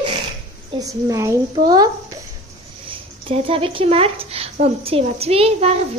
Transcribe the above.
Is mijn pop. Dit heb ik gemaakt, want thema 2 waren.